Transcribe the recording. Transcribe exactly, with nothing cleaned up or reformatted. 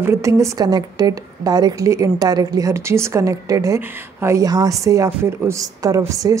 Everything is connected directly, indirectly, her cheese connected है यहाँ से या फिर उस तरफ से।